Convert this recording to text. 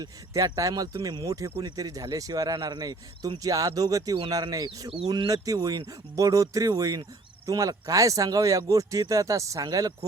त्या टायमाला तुम्ही मोठे कोणीतरी झाल्याशिवाय राहणार नाही. तुमची अधोगती होणार नाही, उन्नती होईन, बढोतरी होईन. तुम्हाला काय सांगावं या गोष्टी तर आता सांगायला खूप.